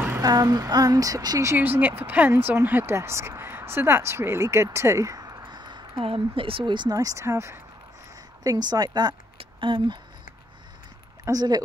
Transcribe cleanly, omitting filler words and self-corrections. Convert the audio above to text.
And she's using it for pens on her desk, so that's really good too. It's always nice to have things like that as a little